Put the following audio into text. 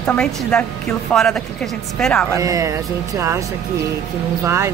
Totalmente daquilo, fora daquilo que a gente esperava, né? É, a gente acha que não vai.